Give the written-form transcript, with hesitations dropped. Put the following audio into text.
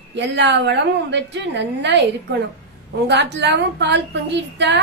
எல்லா வளமும் பெற்று நன்னா இருக்கணும். உங்க ஆத்துலாவும் பால் பங்கிடுத்தா?